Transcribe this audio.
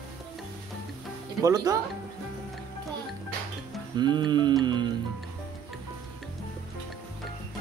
বলো তো। হুম।